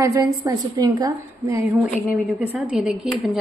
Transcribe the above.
Hi friends, मैं प्रियंका, मैं आई हूँ एक नई वीडियो के साथ। ये देखिए, पंजाब।